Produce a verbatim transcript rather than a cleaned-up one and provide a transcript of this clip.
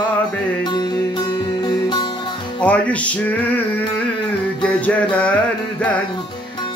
Beni. Ay ışığı gecelerden.